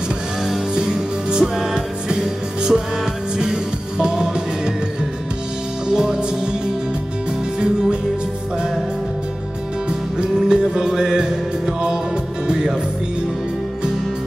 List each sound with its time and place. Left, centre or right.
0.7 s music: centre
4.0 s music: centre
5.9 s music: centre
9.8 s music: centre